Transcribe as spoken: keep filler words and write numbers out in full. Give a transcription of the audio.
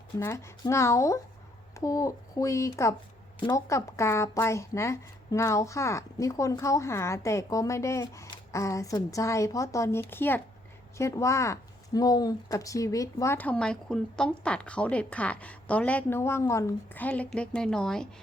นะเหงา พูดคุยกับนกกับกาไปนะเหงาค่ะ มีคนเข้าหาแต่ก็ไม่ได้ สนใจ เพราะตอนนี้เครียด เครียดว่างงกับชีวิตว่าทำไมคุณต้องตัดเขาเด็ดขาด ตอนแรกนึกว่างอนแค่เล็กๆ น้อยๆ